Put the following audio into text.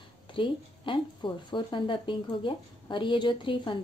3 and 4, 4 फंदा pink हो गया। और ये जो 3 फंदा।